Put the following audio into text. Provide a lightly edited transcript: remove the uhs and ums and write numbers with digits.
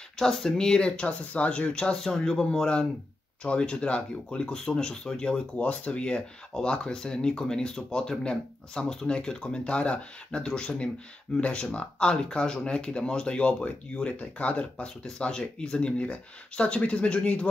Čas se mire, čas se svađaju, čas je on ljubomoran. Čovječe dragi, ukoliko sumnjaš u svoju djevojku, ostavi je, ovakve scene nikome nisu potrebne, samo su neki od komentara na društvenim mrežama. Ali kažu neki da možda i oboje jure taj kadar, pa su te svađe i zanimljive. Šta će biti između njih dvoje?